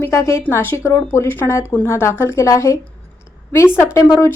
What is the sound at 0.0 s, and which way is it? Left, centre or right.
A woman's voice, left.